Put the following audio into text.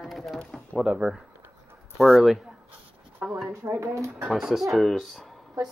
Whatever. We're early. Avalanche, right, babe? My sister's.